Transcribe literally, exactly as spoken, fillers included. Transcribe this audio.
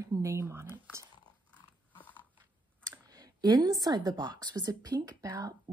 Name on it. Inside the box was a pink